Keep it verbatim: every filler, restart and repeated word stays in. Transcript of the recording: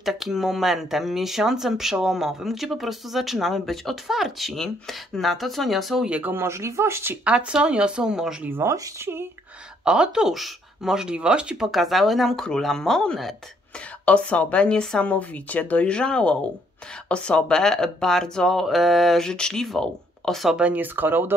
Takim momentem, miesiącem przełomowym, gdzie po prostu zaczynamy być otwarci na to, co niosą jego możliwości. A co niosą możliwości? Otóż możliwości pokazały nam króla monet. Osobę niesamowicie dojrzałą, osobę bardzo e, życzliwą, osobę nieskorą do